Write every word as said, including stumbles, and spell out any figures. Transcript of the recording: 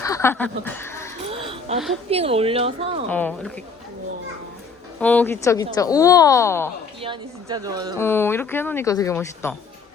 아, 토핑을 올려서. 어, 이렇게. 어, 기차, 기차. 우와. 이한이 진짜 좋아요. 어, 이렇게 해놓으니까 되게 멋있다.